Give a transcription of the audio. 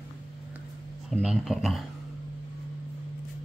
Hauv neeb hauv no.